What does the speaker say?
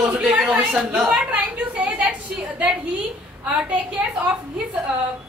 Also take care of his son, You are trying to say that he take care of his.